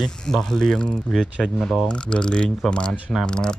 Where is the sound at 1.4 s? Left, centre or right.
Left.